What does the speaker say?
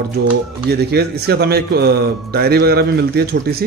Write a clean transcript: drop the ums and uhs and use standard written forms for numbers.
और जो ये देखिए इसके साथ हमें एक डायरी वगैरह भी मिलती है छोटी सी।